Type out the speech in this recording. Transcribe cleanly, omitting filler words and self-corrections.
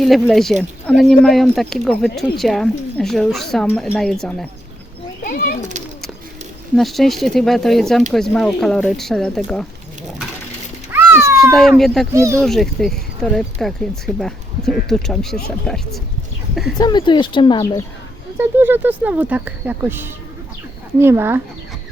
Ile wlezie. One nie mają takiego wyczucia, że już są najedzone. Na szczęście chyba to jedzonko jest mało kaloryczne, dlatego i sprzedają jednak w niedużych tych torebkach, więc chyba nie utuczą się za bardzo. I co my tu jeszcze mamy? Za dużo to znowu tak jakoś nie ma.